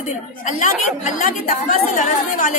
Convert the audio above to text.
दिल, अल्लाह के तकवा से लरज़ने वाले।